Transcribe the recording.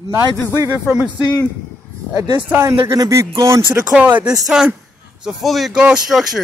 Nines is leaving from the scene. At this time, they're going to be going to the call at this time. It's a fully engulfed structure.